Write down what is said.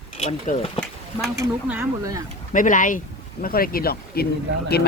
วันเกิด บางสนุกน้ำหมดเลยอ่ะ ไม่เป็นไร ไม่ค่อยได้กินหรอกกินกิน